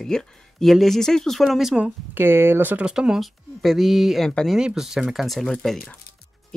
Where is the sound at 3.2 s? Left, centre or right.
Centre.